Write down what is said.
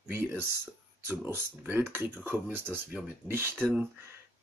Wie es zum Ersten Weltkrieg gekommen ist, dass wir mitnichten